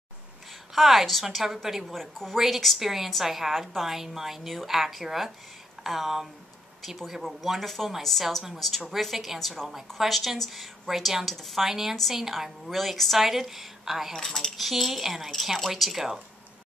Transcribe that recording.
Hi, I just want to tell everybody what a great experience I had buying my new Acura. People here were wonderful. My salesman was terrific, answered all my questions, right down to the financing. I'm really excited. I have my key and I can't wait to go.